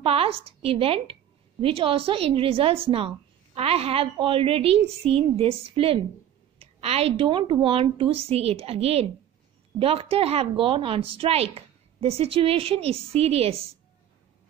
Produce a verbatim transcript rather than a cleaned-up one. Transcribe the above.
Past event which also in results now. I have already seen this film. I don't want to see it again. Doctor have gone on strike. The situation is serious.